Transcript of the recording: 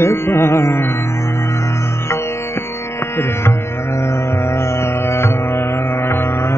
(no speech)